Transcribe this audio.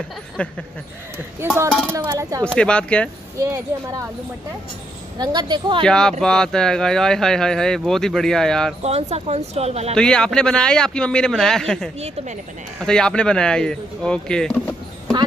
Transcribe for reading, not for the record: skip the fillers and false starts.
ये 100 रुपये किलो वाला चावल। उसके बाद क्या है? ये है जी हमारा आलू मटर। रंगत देखो, क्या बात है, हाय हाय हाय हाय, बहुत ही बढ़िया यार। कौन सा कौन स्टॉल वाला? तो ये आपने बनाया या आपकी मम्मी ने बनाया? ये तो मैंने बनाया। अच्छा, ये आपने बनाया ये, ओके।